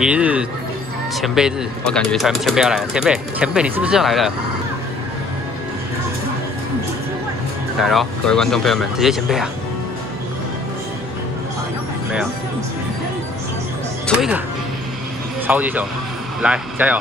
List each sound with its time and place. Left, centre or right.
0.0 s speech: centre
7.8 s speech: centre
14.0 s speech: centre
15.4 s speech: centre